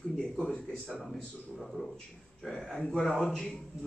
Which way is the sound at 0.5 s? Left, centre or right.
Centre.